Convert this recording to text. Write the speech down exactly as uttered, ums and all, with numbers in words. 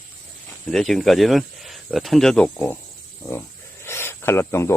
근데 지금까지는 탄저도 없고, 어, 칼라병도.